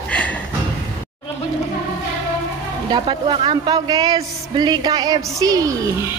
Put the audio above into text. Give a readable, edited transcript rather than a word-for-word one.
Dapat uang ampau guys, beli KFC.